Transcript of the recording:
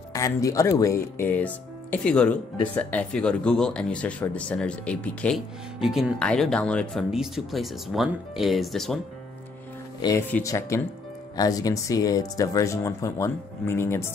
And the other way is if you go to Google and you search for Descenders APK, you can either download it from these two places. One is this one. If you check in, as you can see, it's the version 1.1, meaning it's